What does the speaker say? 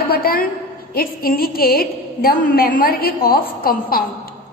Button, it's indicate the memory of compound.